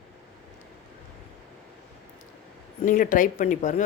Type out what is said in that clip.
நீங்களும் ட்ரை பண்ணி பாருங்கள்.